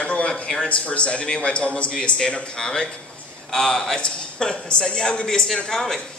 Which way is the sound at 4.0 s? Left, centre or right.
Left.